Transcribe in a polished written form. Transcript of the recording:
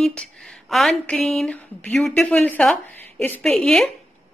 And clean beautiful सा इस पे ये।